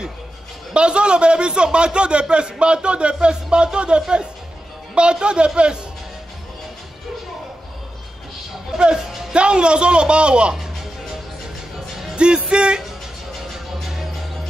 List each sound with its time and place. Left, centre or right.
0.7 s a man's voice: right
8.7 s a man's voice: right
12.2 s a man's voice: right
13.8 s music: centre